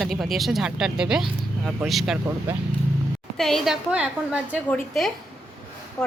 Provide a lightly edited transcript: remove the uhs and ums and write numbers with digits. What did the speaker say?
দীপাদি এসে ঝাড়টার দেবে আর পরিষ্কার করবে। তো এই দেখো এখন বাজছে ঘড়িতে।